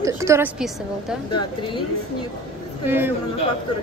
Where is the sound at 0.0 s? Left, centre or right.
Centre.